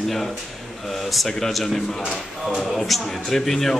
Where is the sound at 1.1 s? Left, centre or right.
Centre.